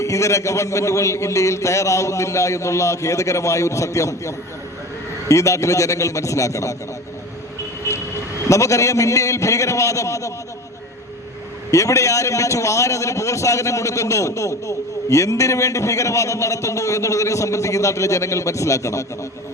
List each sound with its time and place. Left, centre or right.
0.0 s a man's voice: left
8.4 s a man's voice: left
11.7 s a man's voice: left